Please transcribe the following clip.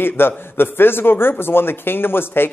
The physical group is the one the kingdom was taken.